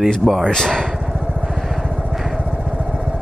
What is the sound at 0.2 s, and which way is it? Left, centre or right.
Speech, centre.